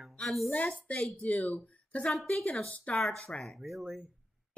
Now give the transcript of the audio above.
Unless they do, because I'm thinking of Star Trek. Really?